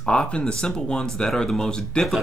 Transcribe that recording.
Often the simple ones that are the most difficult.